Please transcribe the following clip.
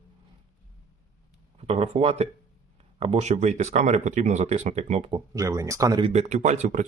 Фотографувати. Або щоб вийти з камери, потрібно затиснути кнопку живлення. Сканер відбитків пальців працює.